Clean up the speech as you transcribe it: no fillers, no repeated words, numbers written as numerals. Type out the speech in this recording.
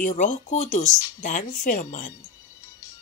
Roh Kudus dan Firman.